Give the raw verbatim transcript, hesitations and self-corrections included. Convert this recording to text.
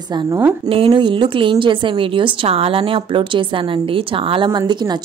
చేశాను. నేను ఇల్లు క్లీన్ చేసే వీడియోస్ చాలానే అప్లోడ్ చేశానండి, చాలా మందికి నచ్చు.